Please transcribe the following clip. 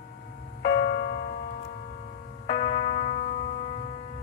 (no speech)